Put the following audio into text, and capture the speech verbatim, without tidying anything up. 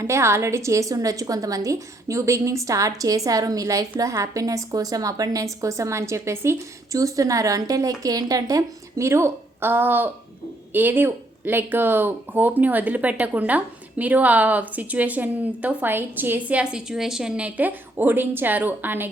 అంటే ఆల్రెడీ చేసి ఉండొచ్చు కొంతమంది. New beginning start చేశారు మీ లైఫ్లో హ్యాపీనెస్ కోసం, అబండెన్స్ కోసం అని చెప్పేసి చూస్తున్నారు. అంటే లైక్ ఏంటంటే మీరు ఏది లైక్ హోప్ని వదిలిపెట్టకుండా మీరు ఆ సిచ్యువేషన్తో ఫైట్ చేసి ఆ సిచ్యువేషన్ అయితే ఓడించారు అనే.